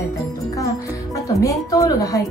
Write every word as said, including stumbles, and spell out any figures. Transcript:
えたりとか、あとメントールが入っ